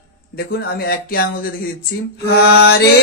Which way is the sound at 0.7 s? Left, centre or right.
Left.